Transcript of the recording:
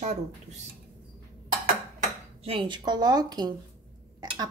Charutos. Gente, coloquem a